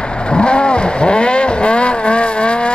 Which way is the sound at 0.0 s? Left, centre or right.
Left.